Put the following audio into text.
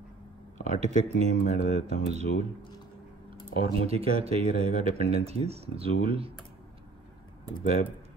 Artefact name मैं डाल देता हूँ जूल, और मुझे क्या चाहिए रहेगा dependencies, Zuul web.